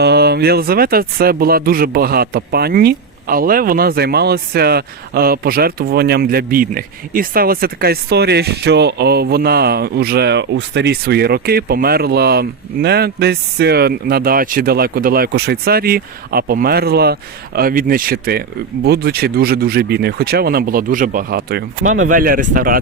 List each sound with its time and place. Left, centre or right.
0.0 s speech: right
21.8 s speech: right
22.1 s speech: right